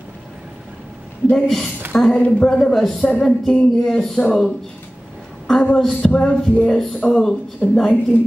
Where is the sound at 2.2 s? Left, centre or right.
Left.